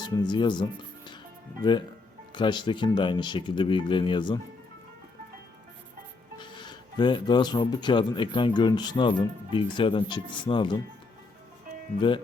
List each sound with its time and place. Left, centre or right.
0.2 s speech: centre
2.3 s speech: centre
6.4 s speech: centre
11.9 s speech: left